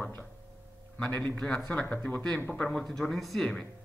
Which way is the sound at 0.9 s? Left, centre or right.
Centre.